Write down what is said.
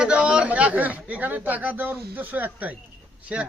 এখানে টাকা দেওয়ার উদ্দেশ্য একটাই, সে।